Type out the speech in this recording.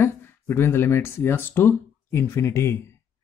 Between the limits s to infinity.